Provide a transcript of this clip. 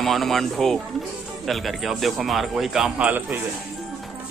सामान वामान ढो चल करके। अब देखो हमारे को वही काम हालत हो गई।